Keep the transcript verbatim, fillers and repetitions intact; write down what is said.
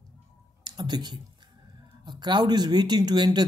अब देखिए, a crowd is waiting to enter.